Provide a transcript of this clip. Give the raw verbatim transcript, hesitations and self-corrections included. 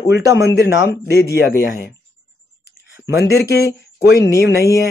उल्टा मंदिर नाम दे दिया गया है। मंदिर की कोई नींव नहीं है।